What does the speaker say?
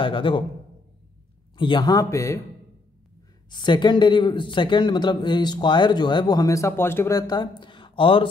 आएगा। देखो यहाँ पे सेकेंड मतलब स्क्वायर जो है वो हमेशा पॉजिटिव रहता है और।